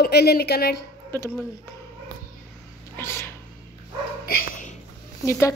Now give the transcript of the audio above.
El de mi canal.